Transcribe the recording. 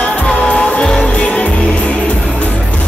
Ogen liggen.